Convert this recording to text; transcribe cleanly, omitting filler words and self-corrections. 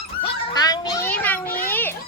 ทางนี้ทางนี้